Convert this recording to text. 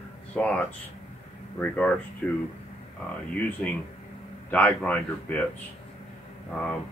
Thoughts in regards to using die grinder bits.